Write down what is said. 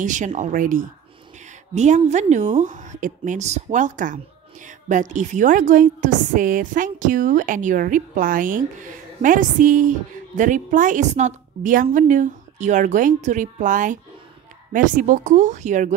Already. Bienvenue, it means welcome. But if you are going to say thank you and you are replying merci, the reply is not bienvenue. You are going to reply merci beaucoup. You are